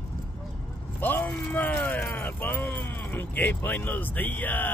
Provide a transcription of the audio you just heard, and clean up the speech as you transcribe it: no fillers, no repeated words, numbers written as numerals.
Bom, bom, que buenos dias.